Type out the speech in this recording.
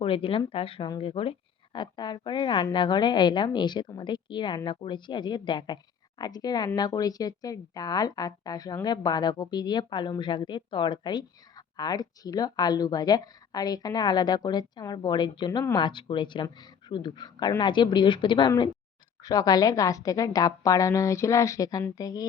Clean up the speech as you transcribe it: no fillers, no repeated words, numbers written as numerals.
করে দিলাম তার সঙ্গে করে। আর তারপরে রান্নাঘরে এলাম, এসে তোমাদের কী রান্না করেছি আজকে দেখাই। আজকে রান্না করেছি হচ্ছে ডাল আর তার সঙ্গে বাঁধাকপি দিয়ে পালং শাক দিয়ে তরকারি, আর ছিল আলু ভাজা। আর এখানে আলাদা করে হচ্ছে আমার বরের জন্য মাছ করেছিলাম শুধু, কারণ আজকে বৃহস্পতিবার। আমরা সকালে গাছ থেকে ডাব পাড়ানো হয়েছিলো আর সেখান থেকেই।